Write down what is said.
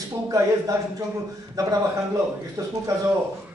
Spółka jest w dalszym ciągu na prawach handlowych. Jest to spółka z o.o.